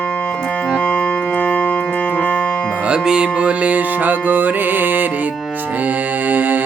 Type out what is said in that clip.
ভাবি বলে সাগরের ইচ্ছে।